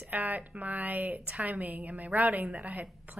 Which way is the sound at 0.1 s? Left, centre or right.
Right.